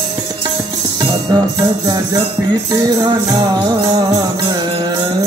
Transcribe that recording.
سدا سدا جپی تیرا نام۔